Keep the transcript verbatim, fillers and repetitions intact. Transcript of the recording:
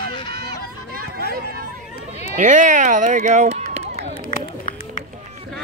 Yeah, there you go.